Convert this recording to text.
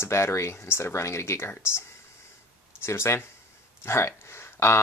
Battery instead of running at a gigahertz. See what I'm saying? Alright.